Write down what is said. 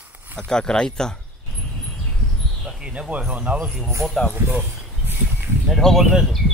Taká krajta. Taky neboj, ho naložím, ho botám, to hned ho odvezu.